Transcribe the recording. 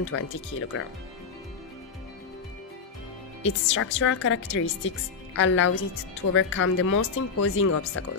20 kg. Its structural characteristics allow it to overcome the most imposing obstacles.